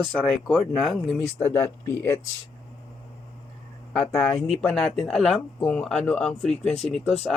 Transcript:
Sa record ng numista.ph. At hindi pa natin alam kung ano ang frequency nito sa